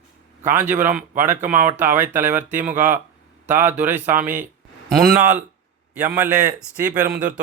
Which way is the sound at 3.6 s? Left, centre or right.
Centre.